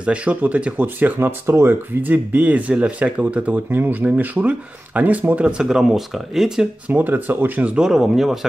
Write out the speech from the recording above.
За счет вот этих вот всех надстроек в виде безеля, всякой вот этой вот ненужной мишуры, они смотрятся громоздко. Эти смотрятся очень здорово, мне во всяком